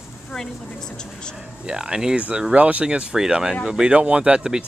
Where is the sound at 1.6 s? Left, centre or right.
Centre.